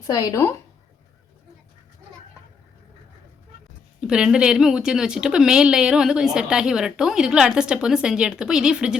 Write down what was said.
ஆகிடும். இப்போ ரெண்டு லேயருமே ஊற்றி வந்து வச்சுட்டு இப்போ மேல் லேயரும் வந்து கொஞ்சம் செட் ஆகி வரட்டும். இதுக்குள்ளே அடுத்த ஸ்டெப் வந்து செஞ்சு எடுத்துப்போம். இதே ஃப்ரிட்ஜில்.